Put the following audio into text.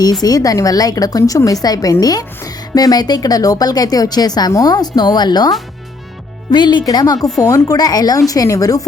తీసి దానివల్ల ఇక్కడ కొంచెం మిస్ అయిపోయింది. మేమైతే ఇక్కడ లోపలికైతే వచ్చేసాము స్నో వల్ల. వీళ్ళు ఇక్కడ మాకు ఫోన్ కూడా అలౌ చేయనివ్వరు.